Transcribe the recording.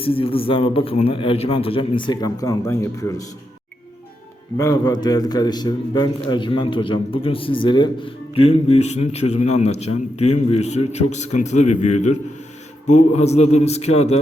Yıldızlama bakımını Ercüment Hocam Instagram kanalından yapıyoruz. Merhaba değerli kardeşlerim, ben Ercüment Hocam. Bugün sizlere düğün büyüsünün çözümünü anlatacağım. Düğün büyüsü çok sıkıntılı bir büyüdür. Bu hazırladığımız kağıda